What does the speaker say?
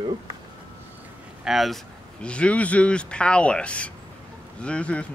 As Zuzu's Palace. Zuzu's.